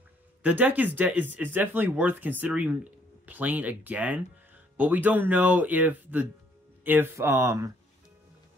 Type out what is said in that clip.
The deck is definitely worth considering playing again, but we don't know if